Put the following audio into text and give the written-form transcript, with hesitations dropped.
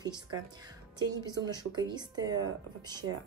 Тени безумно шелковистые, вообще.